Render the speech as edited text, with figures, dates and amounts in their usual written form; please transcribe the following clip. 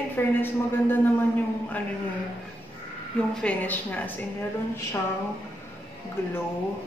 In fairness, maganda naman yung ano niya, yung finish niya. As in, meron siyang glow.